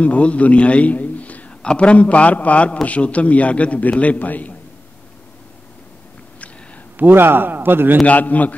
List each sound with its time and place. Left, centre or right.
0.0 s a man's voice: left
7.0 s a man's voice: right
8.0 s a man's voice: left